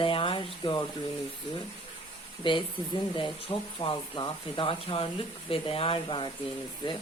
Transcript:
Değer gördüğünüzü ve sizin de çok fazla fedakarlık ve değer verdiğinizi.